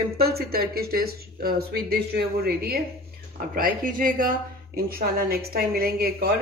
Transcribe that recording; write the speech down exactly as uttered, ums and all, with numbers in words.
Simple सी Turkish dish, sweet dish जो है वो रेडी है। आप ट्राई कीजिएगा। इंशाल्लाह नेक्स्ट टाइम मिलेंगे एक और।